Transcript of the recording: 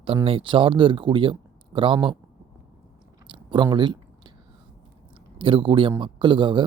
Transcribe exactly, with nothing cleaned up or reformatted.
தன்னை சார்ந்து இருக்கக்கூடிய கிராம புறங்களில் இருக்கக்கூடிய மக்களுக்காக.